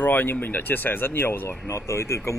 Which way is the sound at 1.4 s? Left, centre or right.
Left.